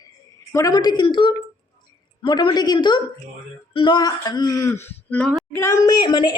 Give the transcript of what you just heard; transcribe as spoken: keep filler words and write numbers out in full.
মোটামুটি কিন্তু মোটামুটি কিন্তু ন ন গ্রামে মানে।